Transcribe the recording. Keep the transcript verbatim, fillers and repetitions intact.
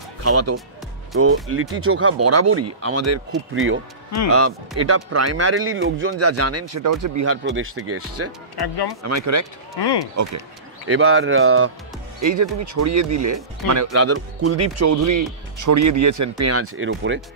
খাওয়াতো। তো লিট্টি চোখা বরাবরই আমাদের খুব প্রিয়। আহ, এটা প্রাইমারিলি লোকজন যা জানেন সেটা হচ্ছে বিহার প্রদেশ থেকে এসছে। একদম। Am I correct? হুম। ওকে, এবার আহ, এই যে তুমি ছড়িয়ে দিলে, মানে রাদার কুলদীপ চৌধুরী ছড়িয়ে দিয়েছেন পেঁয়াজ এর উপরে।